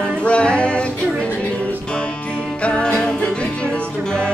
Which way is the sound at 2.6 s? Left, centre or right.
Centre.